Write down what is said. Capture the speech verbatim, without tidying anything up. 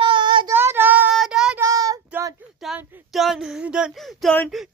Da da da da dun dun dun dun dun.